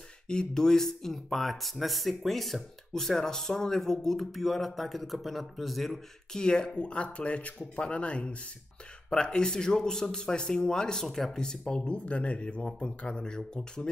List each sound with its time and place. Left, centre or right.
0.3 s speech: centre
6.4 s speech: centre